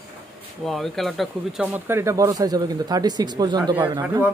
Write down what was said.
Wow, এই কালারটা খুবই চমৎকার। এটা বড় সাইজ হবে কিন্তু, 36 পর্যন্ত পাবেন আপনি।